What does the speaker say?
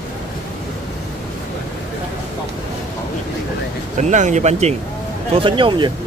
Senang je pancing. So senyum je.